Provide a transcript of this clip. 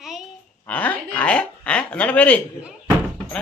ആ ആയ ആ എന്നാണ് പേര്?